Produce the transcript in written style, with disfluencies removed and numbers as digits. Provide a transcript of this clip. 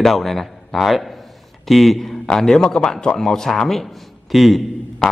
Đầu này này. Đấy. Thì nếu mà các bạn chọn màu xám ấy thì